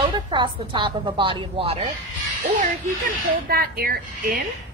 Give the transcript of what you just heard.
Across the top of a body of water, or he can hold that air in.